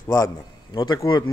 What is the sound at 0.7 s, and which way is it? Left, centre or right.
Speech, left.